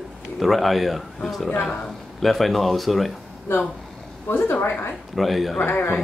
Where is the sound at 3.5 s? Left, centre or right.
Left.